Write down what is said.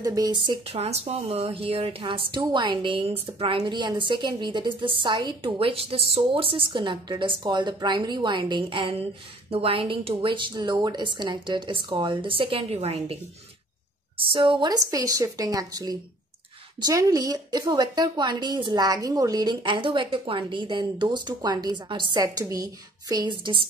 The basic transformer here, it has two windings, the primary and the secondary. That is, the side to which the source is connected is called the primary winding, and the winding to which the load is connected is called the secondary winding. So what is phase shifting actually? Generally, if a vector quantity is lagging or leading another vector quantity, then those two quantities are said to be phase